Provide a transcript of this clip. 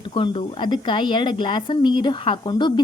ಇಟ್ಕೊಂಡು ಅದಕ್ಕೆ 2 ಗ್ಲಾಸ್ ನೀರು ಹಾಕೊಂಡು.